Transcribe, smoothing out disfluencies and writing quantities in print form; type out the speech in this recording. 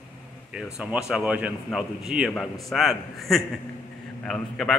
Eu só mostro a loja no final do dia, bagunçada. Ela não fica bagunçada.